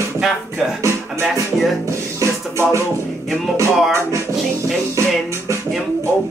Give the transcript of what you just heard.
From Africa, I'm asking you just to follow MORGAN MO.